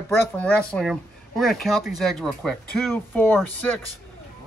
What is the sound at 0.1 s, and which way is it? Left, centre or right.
Speech, centre.